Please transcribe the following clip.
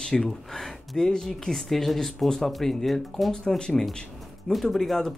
Estilo, desde que esteja disposto a aprender constantemente. Muito obrigado.